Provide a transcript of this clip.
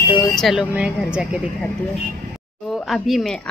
तो चलो मैं घर जाके दिखाती हूँ। तो अभी मैं